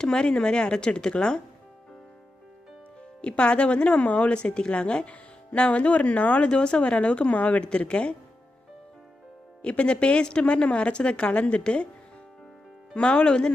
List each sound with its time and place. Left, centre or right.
0.0 s speech: left
3.2 s speech: left
9.6 s speech: left
12.9 s speech: left